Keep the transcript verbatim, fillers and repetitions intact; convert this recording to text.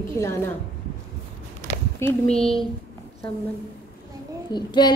खिलाना। Feed me someone. Twelve.